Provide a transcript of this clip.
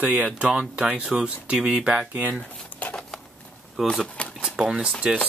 The Dawn Dinosaurs DVD back in. It was its bonus disc.